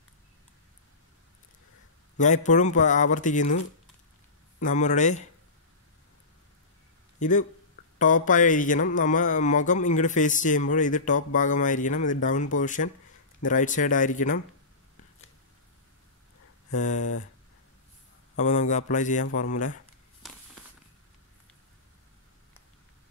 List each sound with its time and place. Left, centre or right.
2.1 s speech: centre
4.6 s speech: centre
7.2 s speech: left
16.7 s speech: left
18.4 s speech: centre